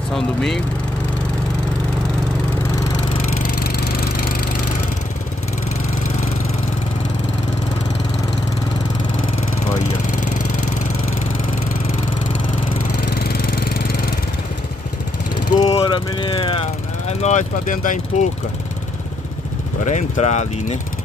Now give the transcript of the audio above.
São Domingos. Olha. Segura, menina. É nóis pra dentro da empuca. Agora é entrar ali, né?